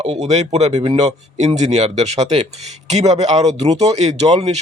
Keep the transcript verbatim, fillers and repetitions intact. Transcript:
ও উদয়পুরের বিভিন্ন ইঞ্জিনিয়ারদের সাথে। কিভাবে আরও দ্রুত এই জল।